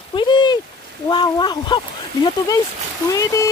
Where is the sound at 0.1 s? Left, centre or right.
Centre.